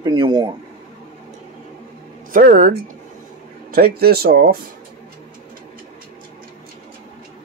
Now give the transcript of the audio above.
You warm. Third, take this off.